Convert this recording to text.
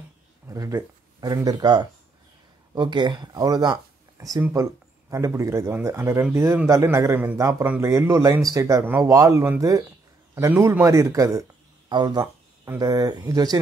ரெண்டு ரெண்டு இருக்கா? ஓகே, அவ்வளோதான், சிம்பிள் கண்டுபிடிக்கிறது வந்து. அந்த ரெண்டு இது இருந்தாலே நகர மீன் தான். அப்புறம் அந்த எல்லோ லைன் ஸ்ட்ரைட்டாக இருக்கணும், வால் வந்து அந்த நூல் மாதிரி இருக்காது, அவ்வளோதான். அந்த இதை வச்சு.